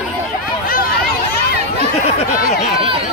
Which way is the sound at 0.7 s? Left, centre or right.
Left.